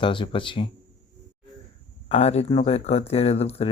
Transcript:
આવશે પછી. આ રીતનું કંઈક અત્યારે.